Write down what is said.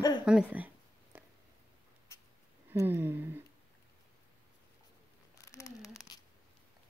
Let me see.